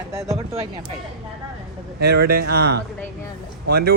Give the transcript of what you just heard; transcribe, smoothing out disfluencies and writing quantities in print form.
എവിടെ? ആ, ഓന്റെ.